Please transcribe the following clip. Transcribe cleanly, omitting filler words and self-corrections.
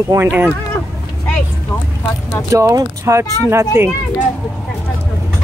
Going in. Hey, don't touch nothing. Don't touch nothing. Yes, but you can't touch nothing.